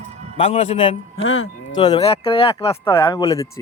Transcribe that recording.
ভাঙ্গুড়া চিনেন? হ্যাঁ। চলে যাবেন এক এক রাস্তা হয়, আমি বলে দিচ্ছি।